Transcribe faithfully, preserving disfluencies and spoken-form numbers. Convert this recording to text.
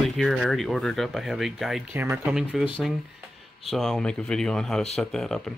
Here, I already ordered up. I have a guide camera coming for this thing, so I'll make a video on how to set that up and